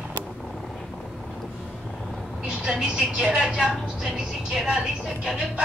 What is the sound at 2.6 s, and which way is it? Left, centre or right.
Speech, centre.